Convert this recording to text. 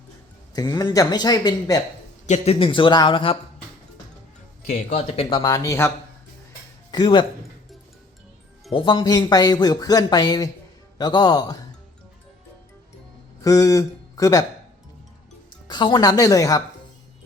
ถึงมันจะไม่ใช่เป็นแบบ 7.1 surround นะครับ โอเค ก็จะเป็นประมาณนี้ครับ คือแบบ ผมฟังเพลงไปคุยกับเพื่อนไป แล้วก็ คือแบบ เข้าห้องน้ำได้เลยครับ